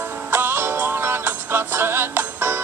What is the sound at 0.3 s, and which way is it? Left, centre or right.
Music, right.